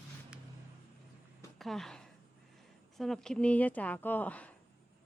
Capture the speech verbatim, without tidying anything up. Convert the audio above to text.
ค่ะ สำหรับคลิปนี้ยะจ๋าก็